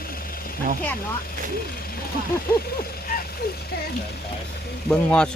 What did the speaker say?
มันแค้นเนาะ เบิ่งฮอด